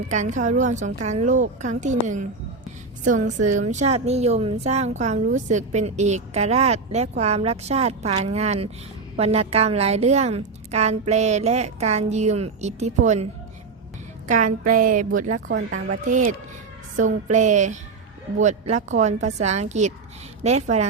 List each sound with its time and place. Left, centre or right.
0.1 s a woman's voice: right
14.3 s speech: right
17.3 s a woman's voice: right